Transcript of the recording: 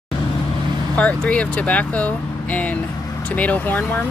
Part 3 of tobacco and tomato hornworm.